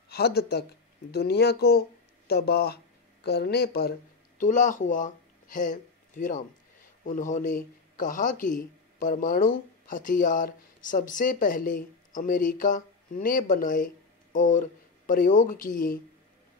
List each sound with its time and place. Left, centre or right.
0.1 s speech: left